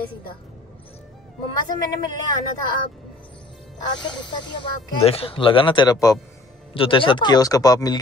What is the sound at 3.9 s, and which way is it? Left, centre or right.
A woman's voice, centre.